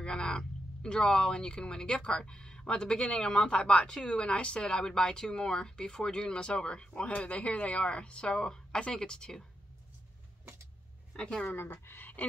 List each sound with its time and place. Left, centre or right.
0.0 s speech: centre
11.1 s speech: centre
11.4 s speech: left